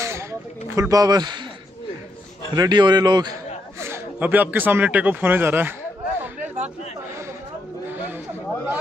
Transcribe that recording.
Full power ready हो रहे लोग। अभी आपके सामने टेक ऑफ होने जा रहा है।